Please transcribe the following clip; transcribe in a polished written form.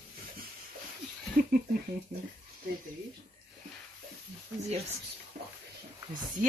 Ты это видишь? Зевс.